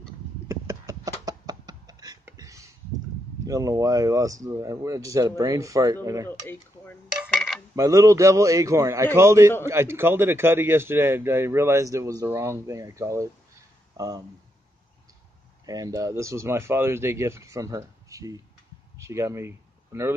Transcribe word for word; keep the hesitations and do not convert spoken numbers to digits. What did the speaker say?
I don't know why I lost. I just had a brain fart. The little acorn. Something. My little devil acorn. I called it. I called it a cutty yesterday. I realized it was the wrong thing I call it. Um, and uh, this was my Father's Day gift from her. She, she got me an early.